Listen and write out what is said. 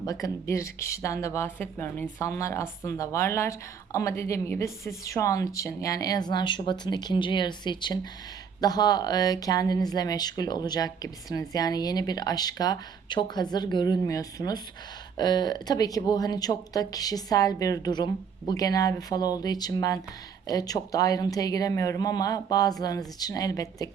Bakın bir kişiden de bahsetmiyorum. İnsanlar aslında varlar ama dediğim gibi siz şu an için, yani en azından Şubat'ın ikinci yarısı için daha kendinizle meşgul olacak gibisiniz. Yani yeni bir aşka çok hazır görünmüyorsunuz. Tabii ki bu hani çok da kişisel bir durum. Bu genel bir fal olduğu için ben çok da ayrıntıya giremiyorum ama bazılarınız için elbette.